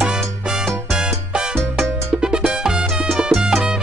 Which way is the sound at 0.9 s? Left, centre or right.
Centre.